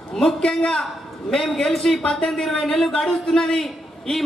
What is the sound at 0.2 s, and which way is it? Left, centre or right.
Speech, left.